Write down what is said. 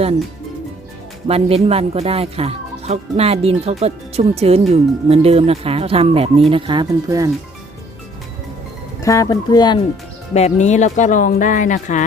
อนๆวันเว้นวันก็ได้ค่ะเขาหน้าดินเขาก็ชุ่มชื้นอยู่เหมือนเดิมนะคะเราทำแบบนี้นะคะเพื่อนๆค่ะเพื่อนๆแบบนี้เราก็ลองได้นะคะ